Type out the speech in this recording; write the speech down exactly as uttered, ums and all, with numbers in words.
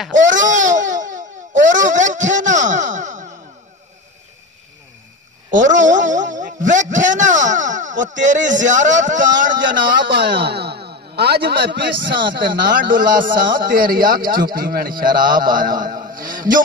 ओरू ओरू वेखे ना, ओरू वेखे ना, ओ तेरी ज़ियारत कान जनाब आया। आज मैं पीसां ते ना डुलासां, तेरी अख चों पीवण शराब आया। जो।